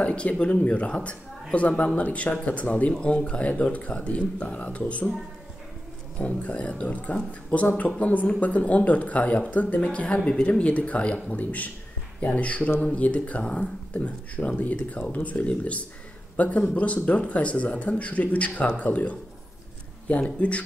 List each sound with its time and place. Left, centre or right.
0.0 s speech: left
6.1 s a man's voice: left